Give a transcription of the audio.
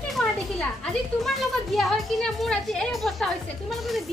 কি কৰা দেখিলা? আজি তোমাৰ লগত বিয়া হৈ কিনে মোৰ আজি এই অৱস্থা হৈছে। তোমালোকে।